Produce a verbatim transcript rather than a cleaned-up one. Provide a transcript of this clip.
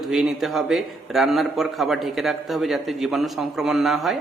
ধুয়ে নিতে হবে। রান্নার পর খাবার ঢেকে রাখতে হবে যাতে জীবাণু সংক্রমণ না হয়।